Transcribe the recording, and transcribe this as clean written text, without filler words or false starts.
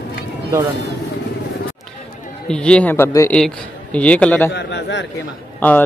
दौड़न। ये हैं पर्दे, एक ये कलर है और।